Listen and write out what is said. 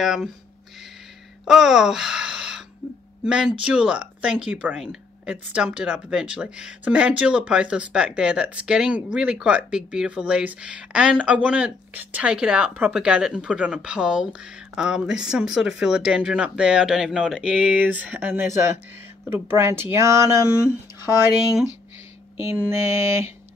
Manjula. Thank you, brain. It stumped it up eventually. So Manjula pothos back there that's getting really quite big, beautiful leaves. And I want to take it out, propagate it, and put it on a pole. There's some sort of philodendron up there. I don't even know what it is. And there's a little Brandtianum hiding in there.